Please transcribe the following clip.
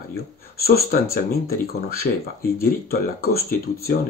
sostanzialmente riconosceva il diritto alla costituzione.